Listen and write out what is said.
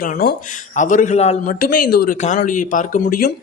அவர்களால் மட்டுமே இந்த ஒரு காணொலியை பார்க்க முடியும்.